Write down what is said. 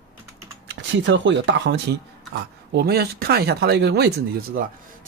汽车会有大行情啊。我们要去看一下它的一个位置，你就知道了。